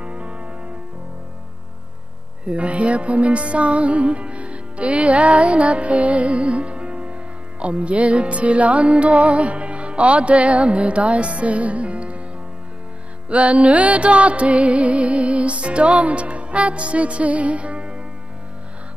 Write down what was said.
Hør her på min sang, det er en appel om hjælp til andre og dermed dig selv. Hvad nytter det stumt at se til?